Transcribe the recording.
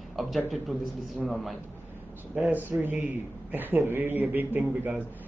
objected to this decision of mine. So that's really, really a big thing, because